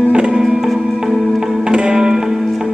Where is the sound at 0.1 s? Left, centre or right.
Centre.